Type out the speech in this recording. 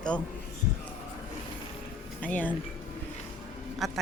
Ito. Ayan. At